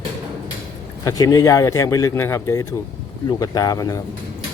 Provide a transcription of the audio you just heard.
ถ้าเข็มยาวๆอย่าแทงไปลึกนะครับจะได้ถูกลูกตามันนะครับ